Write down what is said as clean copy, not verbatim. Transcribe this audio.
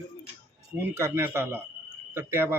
खून करण्यात आला, तर त्या.